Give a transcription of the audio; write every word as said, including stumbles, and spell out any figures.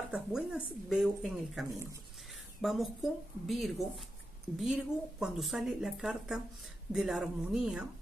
Cartas buenas veo en el camino. Vamos con Virgo. Virgo, cuando sale la carta de la armonía,